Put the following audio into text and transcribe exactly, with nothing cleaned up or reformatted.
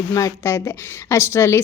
ಇದು ಮಾಡ್ತಾಯಿದ್ದೆ. ಅಷ್ಟರಲ್ಲಿ.